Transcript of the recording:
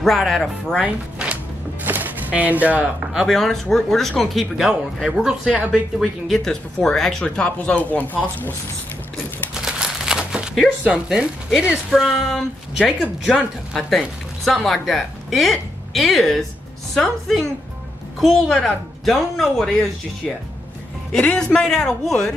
Right out of frame. And I'll be honest, we're just gonna keep it going, okay? We're gonna see how big that we can get this before it actually topples over impossible. Here's something. It is from Jacob Junta, I think. Something like that. It is something cool that I don't know what it is just yet. It is made out of wood.